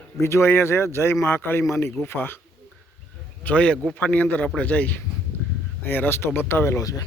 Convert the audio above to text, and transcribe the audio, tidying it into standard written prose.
બીજું અહીંયા છે જય મહાકાળી માની ગુફા. જોઈએ ગુફાની અંદર આપણે જઈ, અહીંયા રસ્તો બતાવેલો છે.